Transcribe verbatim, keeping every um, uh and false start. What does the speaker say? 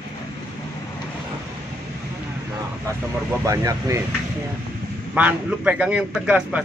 Nah, customer gua banyak nih. Iya. Man, lu pegang yang tegas, Mas.